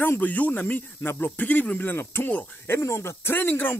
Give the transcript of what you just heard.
Graun blo yu na mi na blo pikinini blo mipla na tumora. Em i no wanpla training ground.